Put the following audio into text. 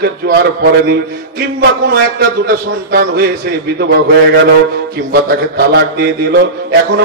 জোয়ার পড়েনি, কিংবা কোনো একটা দুটো সন্তান হয়ে সে বিধবা হয়ে গেল, কিংবা তাকে তালাক দিয়ে দিল, এখনো।